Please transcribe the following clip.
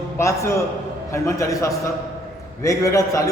5 हनुमान चालीसा असतात, वेगवेगळ्या चाली.